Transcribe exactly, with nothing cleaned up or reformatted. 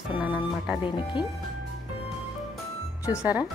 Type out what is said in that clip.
అనమాట దీనికి. చూసారా?